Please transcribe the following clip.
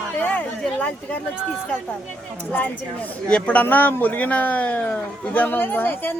అంటే జిల్లా అధికారులు వచ్చి తీసుకెళ్తారు లాంచీల మీద. ఎప్పుడన్నా మునిగిన ఇదన్నా ఉందా? అయితే.